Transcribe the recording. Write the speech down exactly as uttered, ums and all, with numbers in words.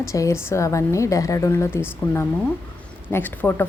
Chairs అవన్నీ డెహ్రాడూన్లో తీసుకున్నాము. Next photo.